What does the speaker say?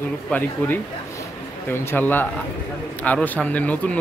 যতটুকু পারি করি। তো ইনশাল্লাহ আরও সামনে নতুন।